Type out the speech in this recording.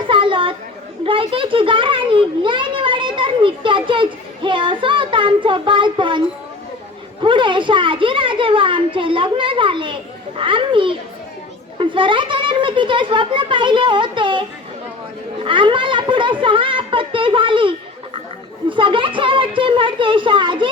चालत रयतेची गाऱ्हाणी, न्याय निवाडे तर नित्याचेच. हे असं होतं आमचं बालपण. पुढे शहाजी राजे व आमचे लग्न झाले. आम्ही स्वराज्य निर्मितीचे स्वप्न पाहिले होते. आम्हाला पुढे सहा अपत्ये झाली. सगळ्यात शेवटचे म्हणजे शहाजी.